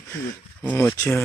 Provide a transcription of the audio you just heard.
ও আচ্ছা।